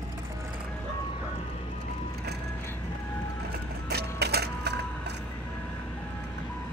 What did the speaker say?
(no speech)